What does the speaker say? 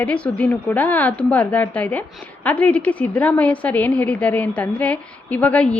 ಇದೆ, ಸುದ್ದಿನೂ ಕೂಡ ತುಂಬ ಹರಿದಾಡ್ತಾ ಇದೆ. ಆದರೆ ಇದಕ್ಕೆ ಸಿದ್ದರಾಮಯ್ಯ ಸರ್ ಏನು ಹೇಳಿದ್ದಾರೆ ಅಂತಂದರೆ, ಇವಾಗ.